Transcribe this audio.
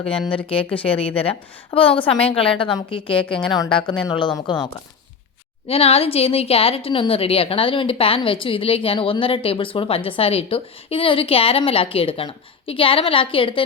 ഞാൻ ഇന്നൊരു cake share ചെയ്ത് തരാം. അപ്പോൾ നമുക്ക് സമയം കളയേണ്ട, നമുക്ക് ഈ കേക്ക് എങ്ങനെ ഉണ്ടാക്കുന്നതെന്നുള്ളത് നമുക്ക് നോക്കാം. ഞാൻ ആദ്യം ചെയ്യുന്ന ഈ ക്യാരറ്റിനൊന്ന് റെഡിയാക്കണം. അതിനുവേണ്ടി പാൻ വെച്ചു. ഇതിലേക്ക് ഞാൻ 1.5 ടേബിൾ സ്പൂൺ പഞ്ചസാര ഇട്ടു. ഇതിനൊരു ക്യാരമലാക്കി എടുക്കണം. ഈ ക്യാരമലാക്കി എടുത്തതിന്